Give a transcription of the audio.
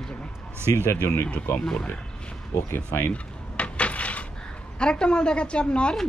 যাবে। সিলটার জন্য একটু কম পড়বে। Okay fine. আরেকটা মাল দেখাচ্ছি আপনার।